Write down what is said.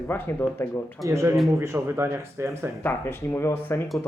Właśnie do tego czarnego. Jeżeli mówisz o wydaniach z TM Semic. Tak, jeśli mówię o Semiku, to